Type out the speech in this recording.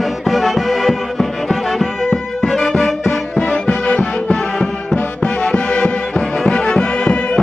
(no speech)